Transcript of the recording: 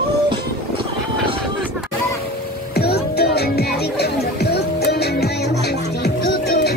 Tú, nadie como tú, no hay un sustituto.